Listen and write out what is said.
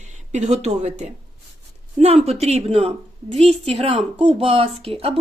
Підготовити. Нам потрібно 200 грам ковбаски або